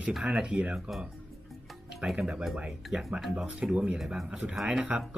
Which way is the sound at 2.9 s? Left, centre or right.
Centre.